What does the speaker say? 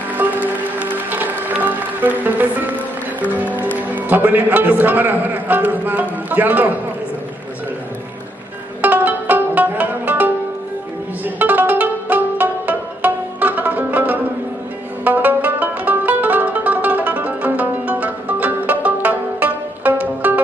Tabale Abdou Camara, Abdourahmane Diallo.